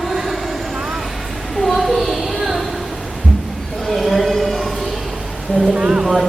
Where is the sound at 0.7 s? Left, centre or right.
Centre.